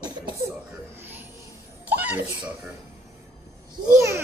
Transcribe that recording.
Big sucker. Big sucker. Yeah.